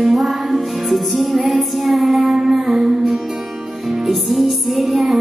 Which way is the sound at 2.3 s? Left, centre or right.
Centre.